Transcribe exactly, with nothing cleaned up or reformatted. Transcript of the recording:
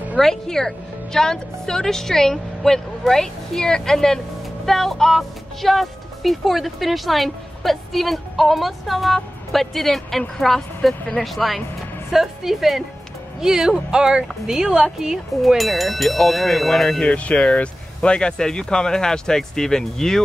Right here. John's soda string went right here and then fell off just before the finish line. But Steven's almost fell off, but didn't and crossed the finish line. So Steven, you are the lucky winner. The ultimate winner here, Sharers. Like I said, if you comment hashtag Steven, you